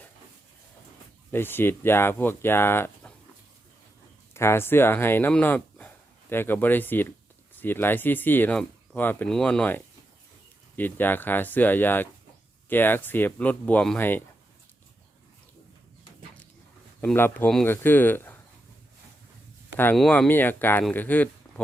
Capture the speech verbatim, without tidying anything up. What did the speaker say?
ได้ฉีดยาพวกยา ฆ่าเชื้อให้น้ำเนาะ แต่ก็บ่ได้ฉีดฉีดหลายซีซีเนาะเพราะว่าเป็นงัวน้อย ฉีดยาฆ่าเชื้อยาแก้อักเสบลดบวมให้ สำหรับผมก็คือ ถ้างัวมีอาการก็คือ